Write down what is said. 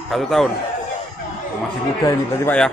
1 tahun. Masih muda ini berarti Pak ya.